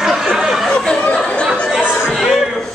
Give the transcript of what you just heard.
It's for you.